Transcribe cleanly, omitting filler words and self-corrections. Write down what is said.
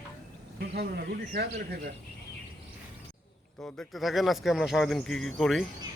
তো দেখতে থাকেন আজকে আমরা সারাদিন কি কি করি।